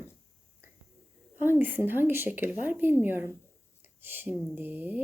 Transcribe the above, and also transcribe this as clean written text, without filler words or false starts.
Hangisinin hangi şekil var bilmiyorum. Şimdi.